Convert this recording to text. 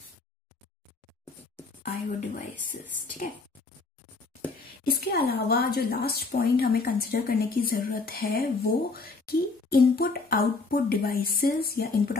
IO devices, ठीक है। इसके अलावा जो लास्ट पॉइंट हमें कंसिडर करने की जरूरत है वो कि input output devices या इनपुट।